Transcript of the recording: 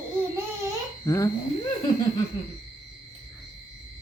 อีหลี หือ